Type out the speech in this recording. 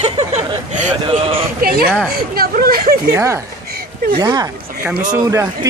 Ayo dong. Kayaknya nggak perlu lagi. Ya, kami sudah.